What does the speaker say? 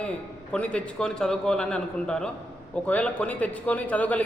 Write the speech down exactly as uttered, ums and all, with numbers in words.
కొని తెచ్చుకొని చదువుకోవాలని అనుకుంటారు. ఒకవేళ కొని తెచ్చుకొని చదవగలిగి.